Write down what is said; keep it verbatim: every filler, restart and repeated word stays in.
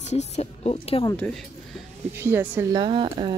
Six au quarante-deux. Et puis il y a celle-là. Euh,